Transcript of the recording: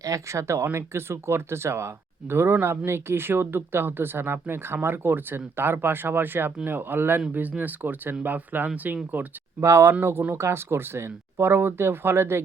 একসাথে অনেক কিছু করতে চাওয়া। ধরুন আপনি কৃষি উদ্যোক্তা হতে চান, আপনি খামার করছেন, তার পাশাপাশি আপনি অনলাইন বিজনেস করছেন বা ফ্রিল্যান্সিং করছেন বা অন্য কোনো কাজ করছেন। পরবর্তী ফলে।